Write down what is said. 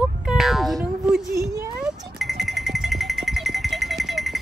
Bukan Gunung Fujinya.